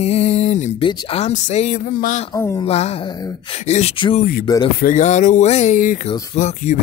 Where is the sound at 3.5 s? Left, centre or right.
Left.